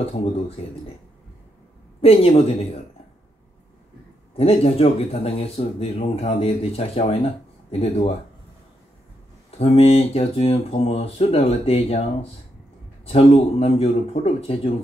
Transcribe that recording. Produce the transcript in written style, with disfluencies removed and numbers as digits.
མཐོང་གི་འདུག་ཟེར་དེ་འདྲས། དཔེ་སྙན་པོ་དེ་འདྲ་ཡོད་རེད། དེ་ནས་རྒྱ་ཕྱོགས་ཀྱི་ད་ལྟ་ངས་སུ་འདི་ལུང་དྲངས་ཏེ་འདི་ཆ་བཞག་པ་ཡིན་ན་དེ་འདྲས་འདུག་བ། མཐོ་དམན་སྐྱ་བཙུན་ཕོ་མོ་སུ་འདྲ་ལ་བལྟས་ཀྱང་། ཆ་ལུགས་རྣམ་འགྱུར་ཕོ་གྲུབ་ཆེ་ཆུང་།